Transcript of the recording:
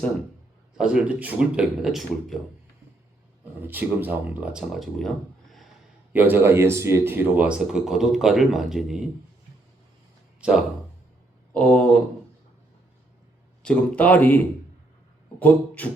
사실 이제 죽을 병입니다. 죽을 병. 지금 상황도 마찬가지고요. 여자가 예수의 뒤로 와서 그 겉옷가를 만지니, 자, 지금 딸이 곧